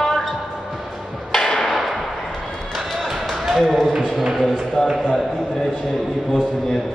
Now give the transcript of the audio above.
Evo uspješnog starta i treće i posljednje.